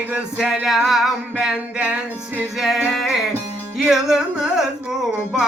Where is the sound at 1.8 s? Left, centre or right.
Right.